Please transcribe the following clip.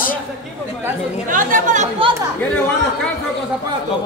No te para la esposa. ¿Quieres jugar descalzo o con zapatos?